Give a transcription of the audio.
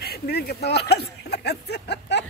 Dili katawa.